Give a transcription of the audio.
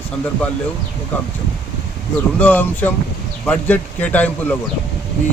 సందర్భాలు లేవు, ఒక అంశం. ఇక రెండో అంశం బడ్జెట్ కేటాయింపుల్లో కూడా ఈ